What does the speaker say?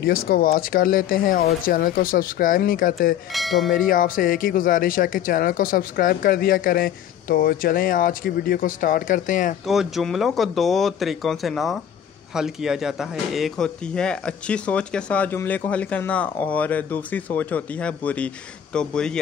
Videos को watch कर लेते हैं और चैनल को सब्सक्राइब नहीं करते, तो मेरी आपसे एक ही गुजारिश है कि चैनल को सब्सक्राइब कर दिया करें। तो चलें आज की वीडियो को स्टार्ट करते हैं। तो जुमलों को दो तरीक़ों से ना हल किया जाता है। एक होती है अच्छी सोच के साथ जुमले को हल करना और दूसरी सोच होती है बुरी। तो बुरी।